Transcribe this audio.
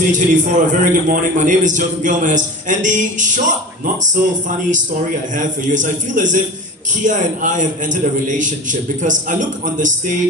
2024, a very good morning. My name is Joachim Gilmez, and the short, not so funny story I have for you is I feel as if Kia and I have entered a relationship because I look on the stage.